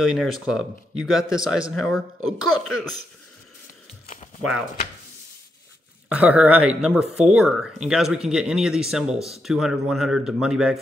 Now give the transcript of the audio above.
Millionaires Club. You got this, Eisenhower? I got this. Wow. All right, number 4. And guys, we can get any of these symbols, 200, 100, the money bag.